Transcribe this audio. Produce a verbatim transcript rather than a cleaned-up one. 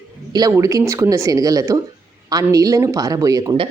ఇలా ఉడికించుకున్న శనగలతో ఆ నీళ్లను పారబోయకుండా.